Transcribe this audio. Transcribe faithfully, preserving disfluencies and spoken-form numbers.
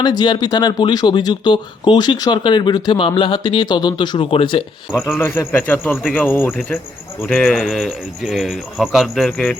GRP থানার police অভিযুক্ত কৌশিক সরকারের বিরুদ্ধে মামলা হাতে নিয়ে তদন্ত শুরু করেছে। ঘটনা হয়েছে, পেঁচারথল থেকে ও উঠেছে, উঠে এ, যে হকারদেরকে।